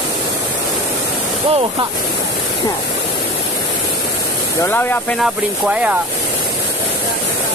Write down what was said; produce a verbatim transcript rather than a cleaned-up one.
Oh, ja. Yo la vi apenas brincó allá.